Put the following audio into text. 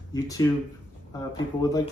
YouTube people would like.